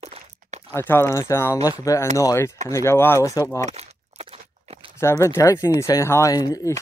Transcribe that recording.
I can't understand. I look a bit annoyed, and they go, "Why, what's up, Mark?" So I've been texting you saying hi, and you